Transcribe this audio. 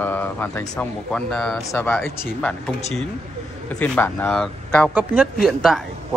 Hoàn thành xong một con Sava X9 bản 09, cái phiên bản cao cấp nhất hiện tại của.